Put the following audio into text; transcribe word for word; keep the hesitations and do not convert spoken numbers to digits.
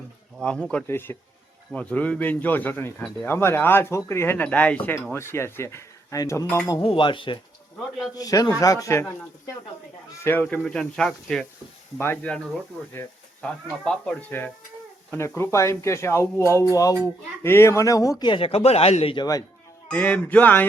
આ શું કરતી છે ધ્રુવીબેન? જો ચટણી ખાંડે. અમારે આ છોકરી છે ને ડાય છે ને હોશિયાર છે. અહીં જમવામાં શું વાર છે? શેનું શાક છે? સેવ ટમેટાનું શાક છે, બાજરાનો રોટલો છે, છાશમાં પાપડ છે. અને કૃપા એમ કે છે આવું આવું આવું. એ મને શું કહે છે ખબર? હાલ લઈ જવાય એમ જો. અહીંયા.